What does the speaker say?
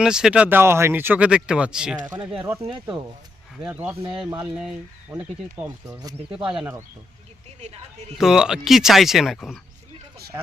সেটা দেওয়া হয়নি, চোখে দেখতে পাচ্ছি। হ্যাঁ, ওখানে যে রড নেই তো, যে রড নেই, মাল নেই, অনেক কিছু কম, তো দেখতে পাওয়া যায় না রড তো। তো কি চাইছেন এখন?